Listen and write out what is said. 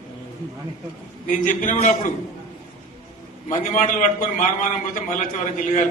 నేను చెప్పిన కూడా అప్పుడు మంది మాటలు పట్టుకొని మారమానం పోతే మళ్ళీ వచ్చే వరకు ఇల్లు.